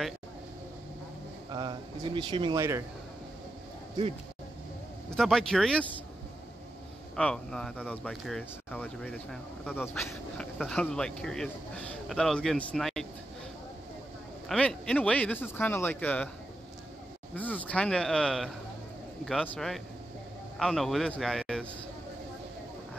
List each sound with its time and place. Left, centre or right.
1.5 s speech: centre
5.1 s speech: centre
7.2 s speech: centre
14.5 s speech: centre
17.4 s a man's voice: centre